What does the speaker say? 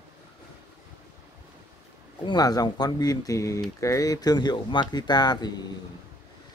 Cũng là dòng khoan pin thì cái thương hiệu Makita thì.